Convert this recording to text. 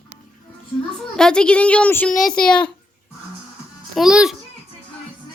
Ya 8. olmuşum, neyse ya. Olur.